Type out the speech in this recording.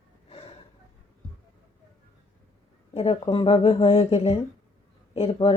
এরকমভাবে হয়ে গেলে এরপরে।